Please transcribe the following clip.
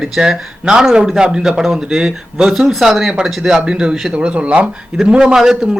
நடிச்ச நானும் ரவுடி தான் அப்படின்ற படம் வந்துட்டு வசூல் சாதனையை படைச்சது அப்படின்ற விஷயத்தை கூட சொல்லலாம். இதன் மூலமாகவே.